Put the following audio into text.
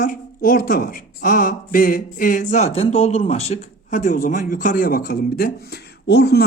Orta var. A, B, E zaten doldurma şık. Hadi o zaman yukarıya bakalım bir de. Orhun.